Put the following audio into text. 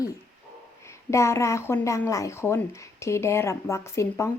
ดาราคนดังหลายคนที่ได้รับวัคซีนป้อง